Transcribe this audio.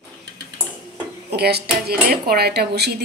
গ্যাসটা জেলে কড়াইটা বসিয়ে।